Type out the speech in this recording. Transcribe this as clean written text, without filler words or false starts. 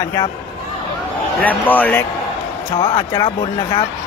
ครับ แลมโบ้เล็ก ชออัจฉรบุญนะครับ